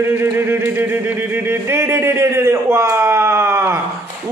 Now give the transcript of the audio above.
Wah.